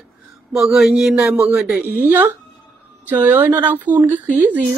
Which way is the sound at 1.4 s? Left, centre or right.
Centre.